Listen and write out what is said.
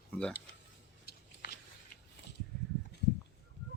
Да.